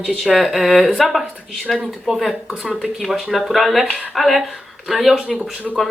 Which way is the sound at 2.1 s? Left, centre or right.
Centre.